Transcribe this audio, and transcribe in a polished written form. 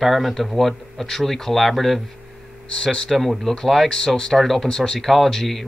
Experiment of what a truly collaborative system would look like. So started Open Source Ecology.